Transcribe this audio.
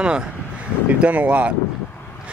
We've done a lot.